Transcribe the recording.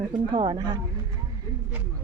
คุณพ่อนะคะ